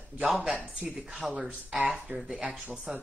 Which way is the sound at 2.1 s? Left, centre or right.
Centre.